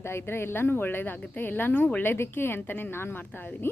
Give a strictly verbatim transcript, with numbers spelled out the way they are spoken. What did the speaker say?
ಇದ್ದರೆ ಎಲ್ಲನೂ ಒಳ್ಳೇದಾಗುತ್ತೆ. ಎಲ್ಲನೂ ಒಳ್ಳೇದಕ್ಕೆ ಅಂತಲೇ ನಾನು ಮಾಡ್ತಾ ಇದ್ದೀನಿ.